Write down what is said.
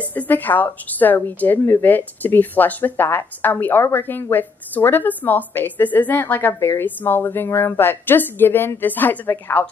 This is the couch, so we did move it to be flush with that. We are working with sort of a small space. This isn't like a very small living room, but just given the size of a couch,